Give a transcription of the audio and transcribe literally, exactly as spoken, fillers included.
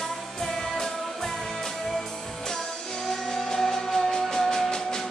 Get away from you.